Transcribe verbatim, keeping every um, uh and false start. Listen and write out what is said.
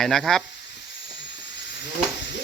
นะครับ